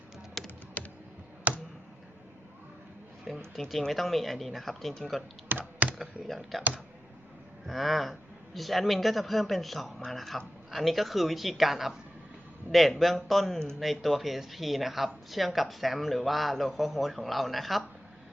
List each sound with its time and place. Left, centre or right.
0.4 s typing: centre
0.8 s computer keyboard: left
1.5 s a sound: right
3.2 s speech: centre
5.5 s computer keyboard: right
6.2 s speech: centre
7.7 s speech: centre